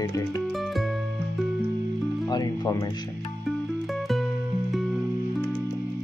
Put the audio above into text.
Or information.